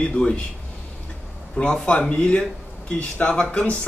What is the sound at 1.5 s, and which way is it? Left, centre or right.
Speech, centre.